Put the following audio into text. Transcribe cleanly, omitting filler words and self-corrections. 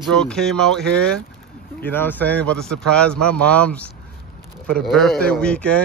Bro came out here, you know what I'm saying, about to surprise my mom's for the birthday weekend.